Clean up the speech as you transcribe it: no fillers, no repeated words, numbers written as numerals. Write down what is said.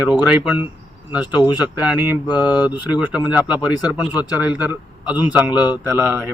रोगराई पण नष्ट होऊ शकते आणि दुसरी गोष्ट म्हणजे आपला परिसर पण स्वच्छ राहील तर अजून चांगलं त्याला हे.